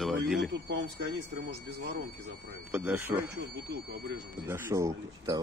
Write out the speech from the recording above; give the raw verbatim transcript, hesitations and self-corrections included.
Заводили. Ну, тут, по-моему, с канистры, может, без воронки заправить. Подошел. Ну, что, с бутылку обрежем. Подошел.